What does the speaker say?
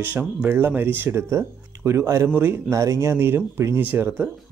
ശേഷം വെള്ളം അരിച്ചെടുത്ത് ഒരു അരമുറി നാരങ്ങാനീരും പിഴിഞ്ഞു ചേർത്ത്.